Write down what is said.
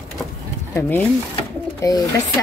تمام. بس.